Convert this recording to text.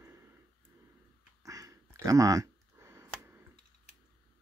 Come on.